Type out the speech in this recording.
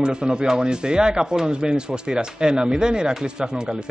Στον οποίο αγωνίζεται η ΑΕΚ, Απόλλων Σμύρνης Φωστήρας 1-0, Ηρακλής Ψαχνών.